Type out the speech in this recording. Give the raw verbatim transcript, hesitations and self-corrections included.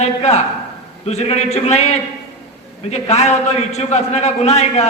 आहेत का? दुसरीकडे इच्छुक नाही आहेत. म्हणजे काय होतं, इच्छुक असणं का गुन्हा आहे का?